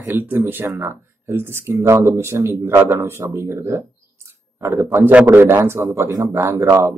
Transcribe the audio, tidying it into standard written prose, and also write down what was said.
Health mission, health scheme தான் வந்து mission Indira Dhanush அப்படிங்கிறது. அடுத்து பஞ்சாபுடைய டான்ஸ் வந்து பார்த்தீங்கன்னா பேங்க்ரா.